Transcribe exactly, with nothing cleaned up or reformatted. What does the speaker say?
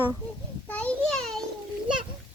தைரியம் இல்லை.